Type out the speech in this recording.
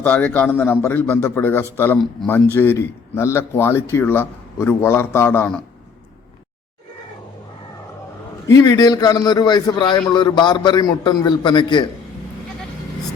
താഴെ കാണുന്ന നമ്പറിൽ ബന്ധപ്പെടുക. സ്ഥലം മഞ്ചേരി. നല്ല ക്വാളിറ്റിയുള്ള ഒരു വളർത്താടാണ്. ഈ വീഡിയോയിൽ കാണുന്ന 1 വയസ്സ് പ്രായമുള്ള ഒരു ബാർബറി മുട്ടൻ വിൽപ്പനയ്ക്ക്.